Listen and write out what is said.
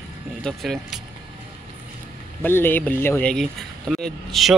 नहीं तो फिर बल्ले बल्ले हो जाएगी। तो मैं।